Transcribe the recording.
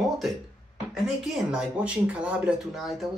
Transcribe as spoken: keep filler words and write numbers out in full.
Promoted. And again, like watching Calabria tonight, I was